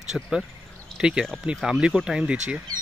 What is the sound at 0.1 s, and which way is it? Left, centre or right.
Speech, centre.